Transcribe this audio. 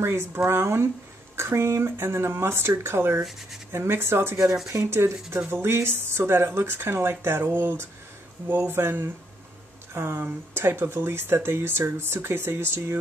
Brown, cream, and then a mustard color, and mixed it all together and painted the valise so that it looks kind of like that old woven type of valise that they used, or suitcase they used to use.